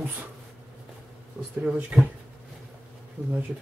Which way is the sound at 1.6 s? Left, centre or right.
Centre.